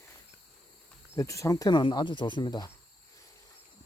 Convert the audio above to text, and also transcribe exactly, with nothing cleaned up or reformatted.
배추 상태는 아주 좋습니다.